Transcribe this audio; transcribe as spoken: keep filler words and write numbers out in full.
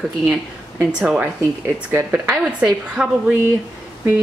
Cooking it until I think it's good. But I would say probably maybe